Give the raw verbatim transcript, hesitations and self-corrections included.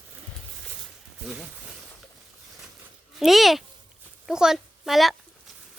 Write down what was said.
นี่ ทุกคนมาแล้ว